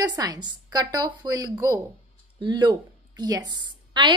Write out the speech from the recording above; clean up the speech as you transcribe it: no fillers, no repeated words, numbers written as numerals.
Science cutoff will go low. Yes, I